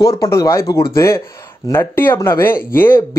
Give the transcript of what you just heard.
Score பண்ணுறதுக்கு வாய்ப்பு கொடுத்து நட்டி அப்படின்னாவே ஏ.